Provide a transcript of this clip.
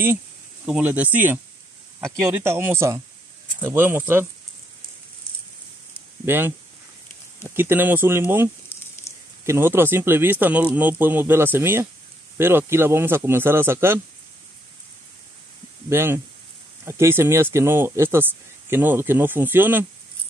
Y como les decía, aquí ahorita les voy a mostrar. Vean, aquí tenemos un limón que nosotros a simple vista no podemos ver la semilla, pero aquí la vamos a comenzar a sacar. Vean, aquí hay semillas que no, estas que no funcionan.